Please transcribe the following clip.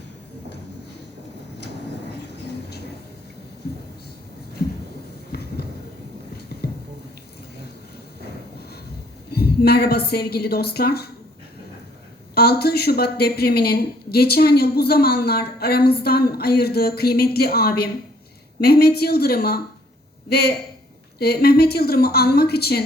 Merhaba sevgili dostlar. 6 Şubat depreminin geçen yıl bu zamanlar aramızdan ayırdığı kıymetli abim Mehmet Yıldırım'ı anmak için.